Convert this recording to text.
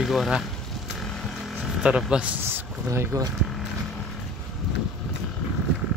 Gora. Saftar bas kuray gora.